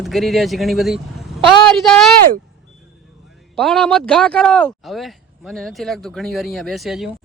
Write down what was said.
કરી રહ્યા છે ઘણી બધી. આ રીતે પાણા મત ઘા કરો. હવે મને નથી લાગતું ઘણી વાર અહીંયા બેસે હજી હું.